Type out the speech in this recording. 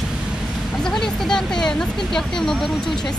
А взагалі студенти наскільки активно беруть участь?